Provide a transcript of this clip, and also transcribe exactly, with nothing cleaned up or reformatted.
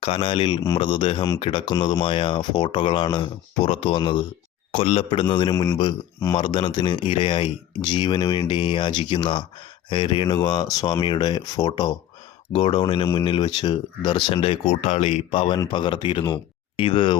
കനാലിൽ മൃതദേഹം കിടക്കുന്നതുമായ ഫോട്ടോകളാണ് പുറത്തുവന്നത്. കൊല്ലപ്പെടുന്നതിന് മുൻപ് മർദ്ദനത്തിന് ഇരയായി ജീവന് വേണ്ടി യാചിക്കുന്ന രേണുകാസ്വാമിയുടെ ഫോട്ടോ ഗോഡൗണിന് മുന്നിൽ വെച്ച് ദർശന്റെ കൂട്ടാളി പവൻ പകർത്തിയിരുന്നു. ഇത്.